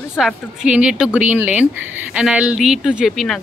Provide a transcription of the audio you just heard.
So I have to change it to green lane and I'll lead to JP Nagar.